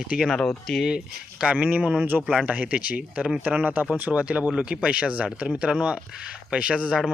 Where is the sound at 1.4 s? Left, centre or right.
Right.